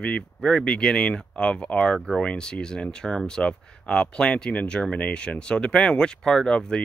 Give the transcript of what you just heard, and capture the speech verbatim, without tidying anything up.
The very beginning of our growing season in terms of uh, planting and germination. So depending on which part of the